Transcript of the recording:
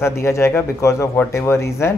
दिया जाएगा because of whatever reason.